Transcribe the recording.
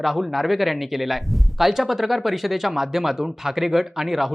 राहुल नार्वेकर यांनी केलेला आहे. कालच्या पत्रकार परिषदेच्या माध्यमातून ठाकरे गट आणि राहुल